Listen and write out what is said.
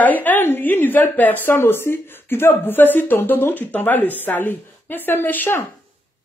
A une nouvelle personne aussi qui veut bouffer sur ton dos, donc tu t'en vas le salir. Mais c'est méchant.